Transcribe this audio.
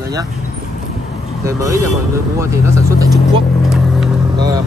Rồi nhá. Đời mới là mọi người mua thì nó sản xuất tại Trung Quốc.